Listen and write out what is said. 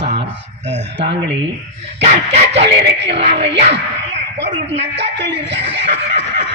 Sir, தாங்களே கற்க சொல்லியிருக்கிறார் ஐயா. போட்டுக்கிட்டு நக்கா சொல்லியிருக்காங்க.